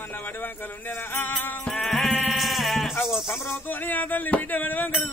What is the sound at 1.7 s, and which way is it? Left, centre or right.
Sheep, centre.